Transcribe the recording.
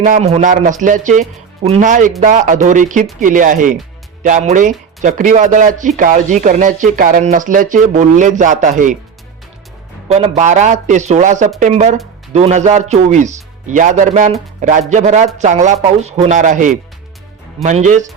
परिणाम होणार नसल्याचे पुन्हा एकदा अधोरेखित केले आहे. त्यामुळे चक्रीवादळाची काळजी करण्याचे कारण नसल्याचे बोलले जात आहे. पण 12 ते 16 सप्टेंबर 2024 या दरम्यान राज्यभरात चांगला पाऊस होणार आहे. म्हणजेच.